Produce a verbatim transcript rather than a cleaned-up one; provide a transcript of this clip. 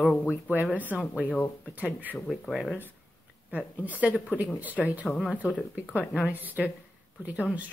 All wig wearers, aren't we? Or potential wig wearers. But instead of putting it straight on, I thought it would be quite nice to put it on.